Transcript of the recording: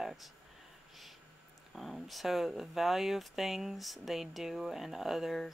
So the value of things they do and other